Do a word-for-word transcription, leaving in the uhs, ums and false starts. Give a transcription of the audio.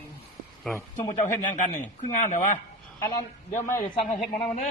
สมมุติเจ้าเฮ็ดหยังกันนี่คืองามเดี๋ยววะอันนั้นเดี๋ยวแม่จะสั่งให้เฮ็ดมานะวันนี้.